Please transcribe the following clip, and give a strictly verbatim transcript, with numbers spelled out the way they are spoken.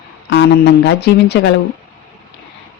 ఆనందంగా జీవించగలవు.